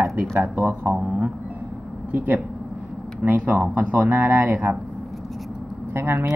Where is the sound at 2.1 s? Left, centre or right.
Right.